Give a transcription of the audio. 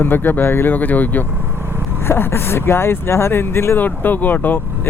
എന്തൊക്കെയാ ബാഗിൽ എന്നൊക്കെ ചോദിക്കും. ഗായ്സ്, ഞാൻ എഞ്ചിനിൽ തൊട്ട് നോക്കും കേട്ടോ.